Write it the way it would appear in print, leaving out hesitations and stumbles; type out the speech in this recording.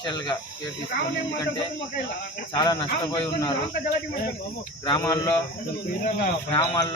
స్పెషల్గా కేర్ తీసుకొని, ఎందుకంటే చాలా నష్టపోయి ఉన్నారు గ్రామాల్లో.